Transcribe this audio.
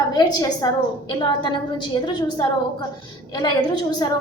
Wait చేస్తారో, ఎలా తన గురించి ఎదురు చూస్తారో, ఎలా ఎదురు చూస్తారో.